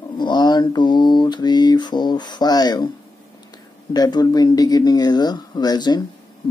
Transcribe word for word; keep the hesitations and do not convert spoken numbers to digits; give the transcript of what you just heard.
one, two, three, four, five, that will be indicating as a resin.